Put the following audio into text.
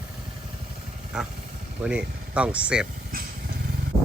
อ่ะ มื้อนี้ต้องเสร็จ